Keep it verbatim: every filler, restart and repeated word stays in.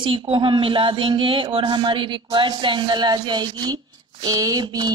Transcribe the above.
सी को हम मिला देंगे और हमारी रिक्वायर्ड ट्रायंगल आ जाएगी ए बी।